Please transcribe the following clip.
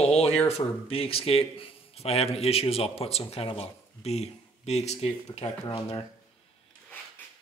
Hole here for bee escape. If I have any issues, I'll put some kind of a bee escape protector on there.